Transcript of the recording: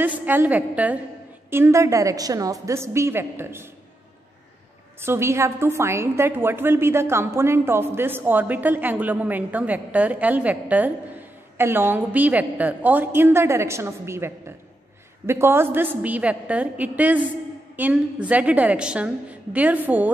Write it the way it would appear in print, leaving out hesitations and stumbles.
This L vector in the direction of this B vector. So we have to find that what will be the component of this orbital angular momentum vector L vector along B vector or in the direction of B vector. Because this B vector, it is in Z direction, therefore